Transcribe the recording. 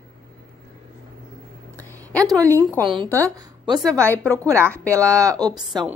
Entrou ali em conta, você vai procurar pela opção.